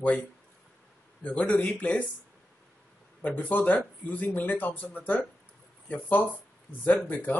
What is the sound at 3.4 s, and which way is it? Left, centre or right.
Speech, left.